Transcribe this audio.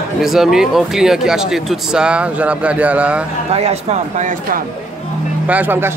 Mezanmi, on kliyan ki achte tout sa, jan n ap gade a la. Paryaj pa m, paryaj pa m. Paryaj pa m.